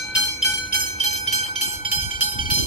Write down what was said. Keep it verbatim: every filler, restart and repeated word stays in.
(no speech)